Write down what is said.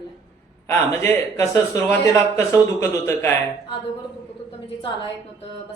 हा, म्हणजे कसं सुरुवातीला कसं दुखत होतं काय? अगोदर दुखत होतं, म्हणजे चाला येत नव्हतं.